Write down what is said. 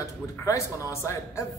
With Christ on our side,